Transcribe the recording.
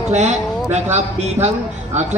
แคระนะครับ มีทั้งแค